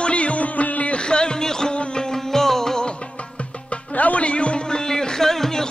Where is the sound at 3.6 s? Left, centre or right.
Left; by 5.7 s centre.